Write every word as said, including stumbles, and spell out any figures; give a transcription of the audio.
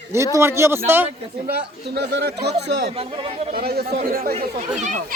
এই তোমার কি অবস্থা? তোমরা তোমরা যারা ঠকছো তারা এই চকলেট পাইছো, চকলেট খাও।